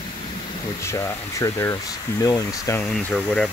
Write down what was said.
which I'm sure there's milling stones or whatever.